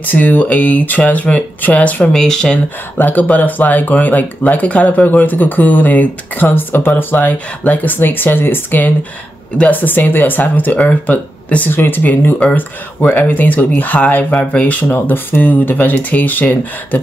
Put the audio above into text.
To a transformation, like a butterfly going, like a caterpillar going to cocoon, and it comes a butterfly, like a snake shedding its skin. That's the same thing that's happening to Earth, but this is going to be a new Earth where everything's going to be high vibrational. The food, the vegetation, the